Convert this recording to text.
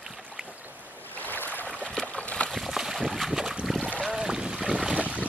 (no speech)